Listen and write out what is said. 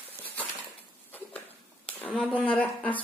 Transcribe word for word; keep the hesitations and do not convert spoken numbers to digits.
Amma bunları aç.